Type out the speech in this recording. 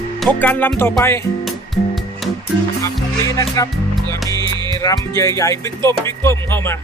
พบกันลำต่อไป สำหรับพรุ่งนี้นะครับเผื่อมีลำใหญ่ๆบิ๊กเบิ้มบิ๊กเบิ้มเข้ามา